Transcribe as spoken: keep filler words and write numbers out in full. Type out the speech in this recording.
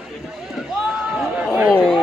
Oh.